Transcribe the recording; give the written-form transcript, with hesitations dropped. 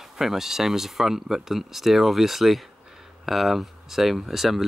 Pretty much the same as the front, but doesn't steer obviously. Same assembly.